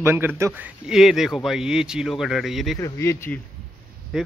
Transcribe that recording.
बंद कर देता हूँ। ये देखो भाई, ये चीलों का डर है, ये देख रहे हो, ये चील देख।